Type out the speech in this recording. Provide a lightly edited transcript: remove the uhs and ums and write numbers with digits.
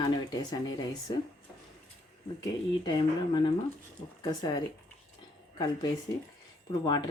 నానబెట్టేసాను ఈ rice. Okay, ఈ టైంలో మనము ఒక్కసారి కలిపేసి ఇప్పుడు వాటర్.